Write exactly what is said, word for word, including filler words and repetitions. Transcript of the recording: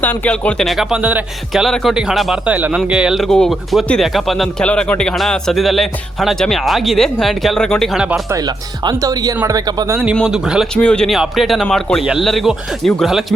ನಾನು ಕೇಳ್ಕೊಳ್ತೇನೆ. ಯಾಕಪ್ಪ ಅಂತಂದರೆ ಕೆಲವರ ಅಕೌಂಟಿಗೆ ಹಣ ಬರ್ತಾ ಇಲ್ಲ. ನನಗೆ ಎಲ್ರಿಗೂ ಗೊತ್ತಿದೆ. ಯಾಕಪ್ಪ ಅಂತಂದ್ರೆ ಕೆಲವರ ಅಕೌಂಟಿಗೆ ಹಣ ಸದ್ಯದಲ್ಲೇ ಹಣ ಜಮೆ ಆಗಿದೆ ಆ್ಯಂಡ್ ಕೆಲವರ ಅಕೌಂಟಿಗೆ ಹಣ ಬರ್ತಾ ಇಲ್ಲ. ಅಂಥವ್ರಿಗೆ ಏನು ಮಾಡಬೇಕಪ್ಪ ಅಂತಂದ್ರೆ, ನಿಮ್ಮ ಒಂದು ಗೃಹಲಕ್ಷ್ಮಿ ಯೋಜನೆಯ ಅಪ್ಡೇಟನ್ನು ಮಾಡ್ಕೊಳ್ಳಿ. ಎಲ್ಲರಿಗೂ ನೀವು ಗೃಹಲಕ್ಷ್ಮಿ.